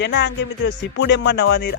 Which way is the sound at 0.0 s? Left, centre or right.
Left.